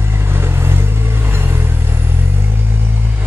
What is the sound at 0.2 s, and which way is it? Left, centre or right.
Vehicle, right.